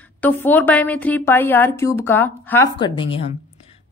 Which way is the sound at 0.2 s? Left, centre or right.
Centre.